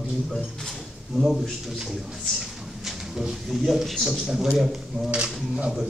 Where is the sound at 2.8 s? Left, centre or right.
Centre.